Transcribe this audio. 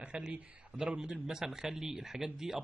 اخلي أدرب الموديل مثلا اخلي الحاجات دي.